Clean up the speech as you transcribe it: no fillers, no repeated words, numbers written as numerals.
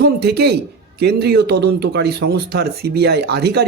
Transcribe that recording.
প্রথম থেকেই কেন্দ্রীয় তদন্তকারী সংস্থার সিবিআই আধিকারিক।